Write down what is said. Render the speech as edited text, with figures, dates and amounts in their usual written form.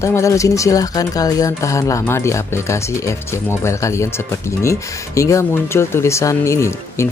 Pertama di sini silahkan kalian tahan lama di aplikasi FC Mobile kalian seperti ini hingga muncul tulisan ini,